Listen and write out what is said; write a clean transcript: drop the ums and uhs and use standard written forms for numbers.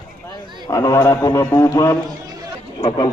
আনোয়ারা টিমে দুজন সকল।